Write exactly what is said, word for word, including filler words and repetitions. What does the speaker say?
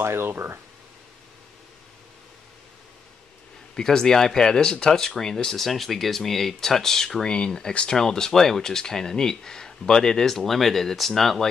Slide over. Because the iPad is a touchscreen, this essentially gives me a touchscreen external display, which is kinda neat. But it is limited. It's not like